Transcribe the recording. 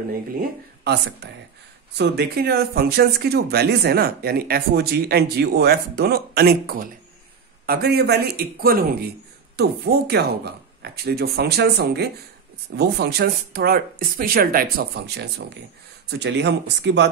करने के लिए आ सकता है। सो देखें जरा फंक्शंस की जो वैल्यूज है ना, यानी FOG and GOF दोनों अनइक्वल है। अगर ये वैल्यू इक्वल होंगी तो वो क्या होगा, एक्चुअली जो फंक्शंस होंगे वो फंक्शंस थोड़ा special types of functions होंगे। सो चलिए हम उसकी बात।